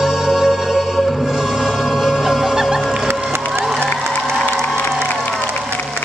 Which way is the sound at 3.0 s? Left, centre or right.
Right.